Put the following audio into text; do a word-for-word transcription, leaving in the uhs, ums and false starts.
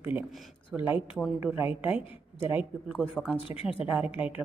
Pupillae. So light thrown into right eye, if the right pupil goes for constriction, it's a direct light.